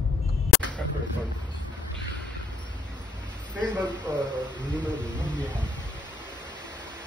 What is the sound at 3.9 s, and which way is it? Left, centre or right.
Speech, centre.